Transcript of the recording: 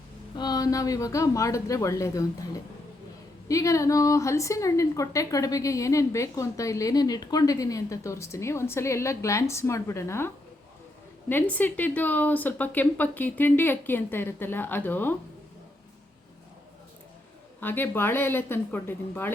ನಾವಿವಾಗ ಮಾಡಿದ್ರೆ ಒಳ್ಳೆಯದು ಅಂತ ಹೇಳಿ. ಈಗ ನಾನು ಹಲಸಿನ ಹಣ್ಣಿನ ಕೊಟ್ಟೆ ಕಡುಬಿಗೆ ಏನೇನು ಬೇಕು ಅಂತ ಇಲ್ಲಿ ಏನೇನು ಇಟ್ಕೊಂಡಿದ್ದೀನಿ ಅಂತ ತೋರಿಸ್ತೀನಿ. ಒಂದ್ಸಲ ಎಲ್ಲ ಗ್ಲ್ಯಾನ್ಸ್ ಮಾಡಿಬಿಡೋಣ. ನೆನೆಸಿಟ್ಟಿದ್ದು ಸ್ವಲ್ಪ ಕೆಂಪಕ್ಕಿ, ತಿಂಡಿ ಅಕ್ಕಿ ಅಂತ ಇರುತ್ತಲ್ಲ ಅದು. ಹಾಗೆ ಬಾಳೆ ಎಲೆ ತಂದ್ಕೊಂಡಿದ್ದೀನಿ. ಬಾಳೆ.